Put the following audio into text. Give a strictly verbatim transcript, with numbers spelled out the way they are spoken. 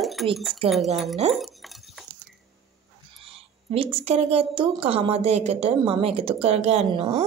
Mix කරගන්න. Mix කරගත්තු කහ මද එකට මම එකතු කරගන්නවා.